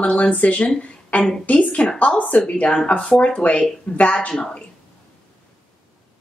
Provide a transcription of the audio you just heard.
Incision, and these can also be done a fourth way vaginally.